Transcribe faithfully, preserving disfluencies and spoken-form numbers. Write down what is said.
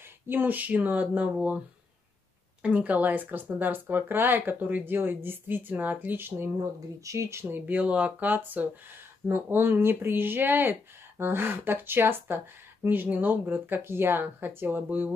И мужчину одного, Николая из Краснодарского края, который делает действительно отличный мед гречичный, белую акацию. Но он не приезжает а, так часто в Нижний Новгород, как я хотела бы его.